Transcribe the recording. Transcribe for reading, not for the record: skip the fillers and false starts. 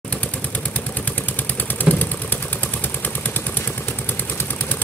(no speech)